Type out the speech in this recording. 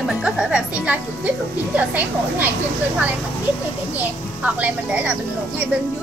Mình có thể vào xem live trực tiếp lúc 9 giờ sáng mỗi ngày trên kênh Hoa Lan Mắt Tiếp nha cả nhà, hoặc là mình để lại bình luận ngay bên dưới.